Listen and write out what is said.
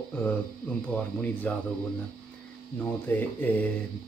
Un po' armonizzato con note.